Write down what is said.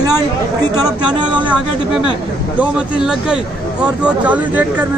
कल्याण की तरफ जाने वाले आगे डिब्बे में दो मशीन लग गई और वो चालू देखकर।